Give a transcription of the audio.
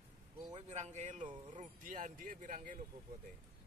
Kowe pirang kilo? Rudi Andi pirang kilo bobote?